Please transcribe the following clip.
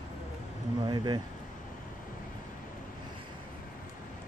Maybe.